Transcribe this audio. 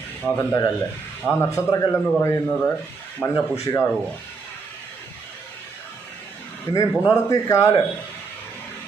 നാഥന്റെ കല്ല്. ആ നക്ഷത്രക്കല്ലെന്ന് പറയുന്നത് മഞ്ഞ പുഷ്യരാഗവുമാണ്. പിന്നെയും പുണർത്തിക്കാല്.